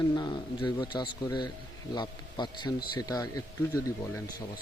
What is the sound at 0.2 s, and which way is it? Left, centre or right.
A man's voice, centre.